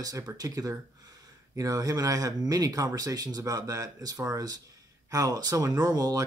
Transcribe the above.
In particular, you know, him and I have many conversations about that as far as how someone normal like